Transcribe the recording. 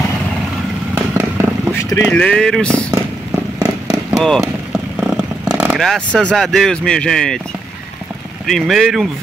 Os trilheiros. Ó. Graças a Deus, minha gente. Primeiro